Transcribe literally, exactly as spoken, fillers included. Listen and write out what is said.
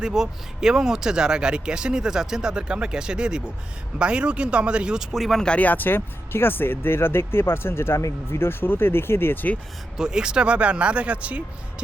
দিব এবং হচ্ছে যারা গাড়ি ক্যাশে নিতে চাচ্ছেন তাদেরকে আমরা ক্যাশে দিয়ে দিব। বাইরেও কিন্তু আমাদের হিউজ পরিমাণ গাড়ি আছে, ঠিক আছে, যেটা দেখতেই পারছেন, যেটা আমি ভিডিও শুরুতে দেখিয়ে দিয়েছি, তো এক্সট্রাভাবে আর না দেখাচ্ছি।